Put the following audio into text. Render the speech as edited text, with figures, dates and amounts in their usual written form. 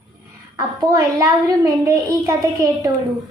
അപ്പോൾ എല്ലാവരും എന്റെ ഈ കഥ കേട്ടോളൂ.